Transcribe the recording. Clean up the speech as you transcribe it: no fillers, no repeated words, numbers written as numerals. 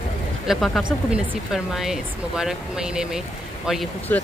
अल्लाह पाक आप सबको भी नसीब फरमाए इस मुबारक महीने में और ये खूबसूरत।